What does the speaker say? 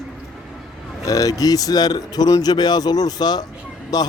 Giysiler turuncu beyaz olursa daha